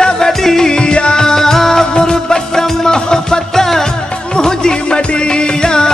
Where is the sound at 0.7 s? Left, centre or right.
Left.